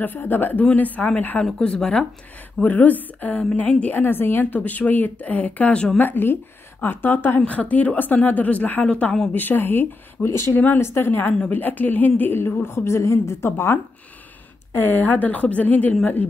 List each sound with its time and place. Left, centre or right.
0.0 s a woman's voice: left
1.4 s speech: centre
2.6 s a woman's voice: left
5.9 s a woman's voice: left